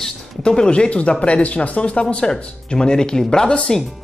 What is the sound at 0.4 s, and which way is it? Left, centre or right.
Speech, left.